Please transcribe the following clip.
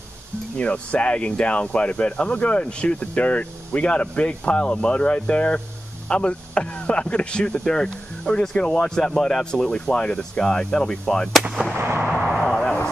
you know, sagging down quite a bit. I'm gonna go ahead and shoot the dirt. We got a big pile of mud right there. I'm gonna shoot the dirt. We're just gonna watch that mud absolutely fly into the sky. That'll be fun. Oh, that was